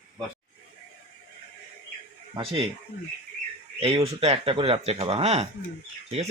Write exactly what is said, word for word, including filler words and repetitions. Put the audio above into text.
বস। মাসি, এই ওষুধটা একটা করে রাত্রে খাবা, হ্যাঁ? ঠিক আছে।